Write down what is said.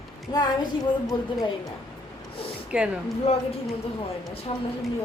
না, আমি ঠিক মতো বলতে পারি না। কেন? ব্লগে ঠিক মতো হয় না, সামনাসামনি।